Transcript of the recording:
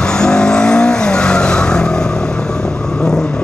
(no speech)